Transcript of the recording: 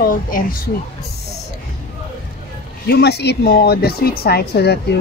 Salt and sweets. You must eat more on the sweet side so that you